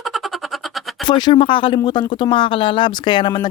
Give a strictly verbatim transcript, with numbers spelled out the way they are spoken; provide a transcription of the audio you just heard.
For sure makakalimutan ko to mga kalalabs, kaya naman.